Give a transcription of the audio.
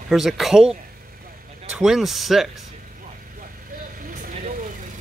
There's a Colt Twin 6.